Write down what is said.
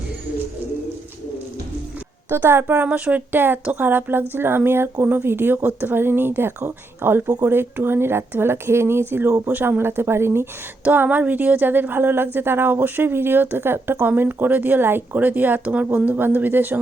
তো তারপর আমার শরীরটা এত খারাপ লাগছিল, আমি আর কোনো ভিডিও করতে পারিনি। দেখো অল্প করে একটুখানি রাত্রিবেলা খেয়ে নিয়েছি, লোভও সামলাতে পারিনি। তো আমার ভিডিও যাদের ভালো লাগছে তারা অবশ্যই ভিডিওতে একটা কমেন্ট করে দিও, লাইক করে দিও, আর তোমার বন্ধু বান্ধবীদের সঙ্গে।